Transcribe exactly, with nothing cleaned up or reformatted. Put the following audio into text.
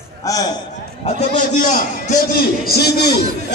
ऐं हथ पे दिया जेजी सीधी।